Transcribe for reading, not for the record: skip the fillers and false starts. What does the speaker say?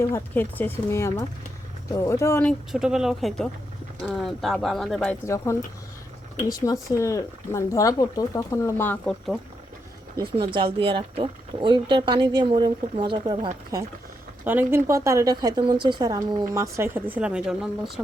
ভাত খেতে চেয়েছে মেয়ে আমার। তো ওইটাও অনেক ছোটোবেলাও খাইতো। তা আবার আমাদের বাড়িতে যখন ইলিশ মাছের মানে ধরা পড়তো তখন হলো মা করতো, ইলিশ মাছ জাল দিয়ে রাখতো। তো ওইটার পানি দিয়ে মরিয়ম খুব মজা করে ভাত খায়। তো অনেকদিন পর তার ওইটা খাইতে মন চাইছে, আর আমি মাছ রাইখা দিয়েছিলাম, এই জন্য আমি বলছিলাম।